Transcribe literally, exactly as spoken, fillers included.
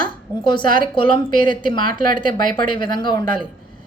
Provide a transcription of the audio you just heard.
ఇంకోసారి కులం పేరెత్తి మాట్లాడితే భయపడే విధంగా ఉండాలి.